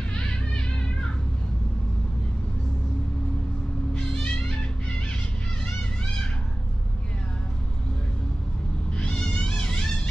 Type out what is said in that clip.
Yeah.